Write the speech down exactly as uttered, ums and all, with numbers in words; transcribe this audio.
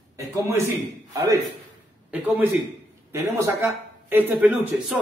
Es como decir, a ver, es como decir, tenemos acá este peluche,